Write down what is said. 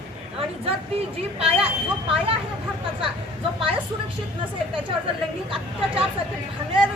आणि जर ती जी पाया, जो पाया आहे भारताचा, जो पाया सुरक्षित नसेल, त्याच्यावर जर लैंगिक अत्याचारसारखे घाणेरडे.